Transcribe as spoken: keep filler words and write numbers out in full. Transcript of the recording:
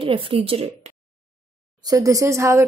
Refrigerate. So this is how it